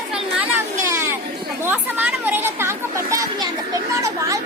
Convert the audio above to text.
அவங்க மோசமான முறையில தாக்கப்பட்டு அவங்க அந்த பெண்ணோட வாழ்க்கை.